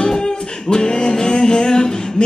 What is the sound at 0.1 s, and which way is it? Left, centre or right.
Music, left.